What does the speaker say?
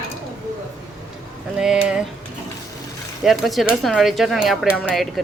અને ત્યાર પછી લસણવાળી ચટણી આપણે હમણાં એડ કરી.